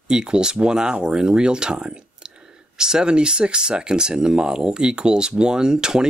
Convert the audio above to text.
equals 1 hour in real time. 76 seconds in the model equals 1